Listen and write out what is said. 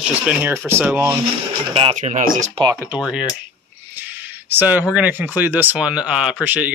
It's just been here for so long. The bathroom has this pocket door here. So we're going to conclude this one. Appreciate you.